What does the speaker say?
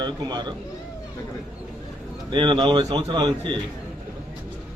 రవికుమార్. నేను 40 సంవత్సరాల నుంచి.